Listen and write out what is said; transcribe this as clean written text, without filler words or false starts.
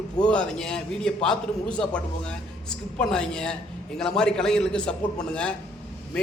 போகாதீங்க. வீடியோ பார்த்துட்டு முழுசாக பாட்டு போங்க, ஸ்கிப் பண்ணாதீங்க. எங்களை மாதிரி கலைஞர்களுக்கு சப்போர்ட் பண்ணுங்கள்.